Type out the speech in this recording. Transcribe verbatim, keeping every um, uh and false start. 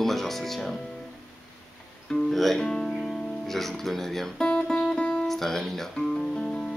Do majeur septième, Ré, j'ajoute le neuvième, c'est un Ré mineur.